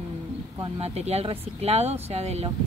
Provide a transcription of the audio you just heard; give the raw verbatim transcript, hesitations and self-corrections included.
Con material reciclado, o sea, de lo que